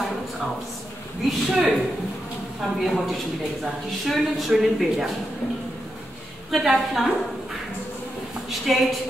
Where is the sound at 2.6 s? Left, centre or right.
Centre.